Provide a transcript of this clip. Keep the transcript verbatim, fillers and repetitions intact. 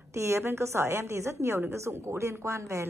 Thì bên cơ sở em thì rất nhiều những cái dụng cụ liên quan về.